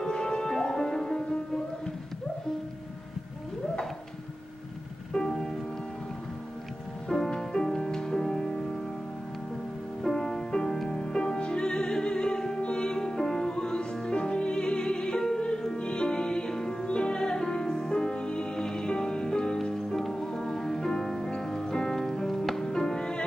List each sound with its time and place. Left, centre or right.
0.0 s music: centre
5.3 s music: centre
7.1 s music: centre
10.0 s music: centre